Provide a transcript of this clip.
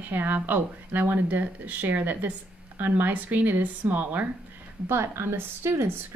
Have, oh, and I wanted to share that this, on my screen it is smaller, but on the student's